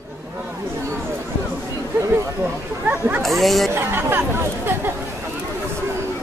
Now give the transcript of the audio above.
Ay, ay, ay.